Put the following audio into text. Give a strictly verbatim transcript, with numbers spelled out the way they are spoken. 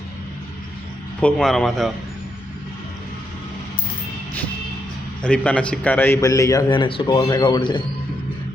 ફૂંક મારો માથે. રીપાના સિક્કા રહી બદલી ગયા છે, એને સુકવા મેકવા પડશે.